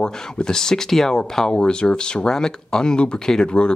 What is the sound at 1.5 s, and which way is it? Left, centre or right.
Speech, left.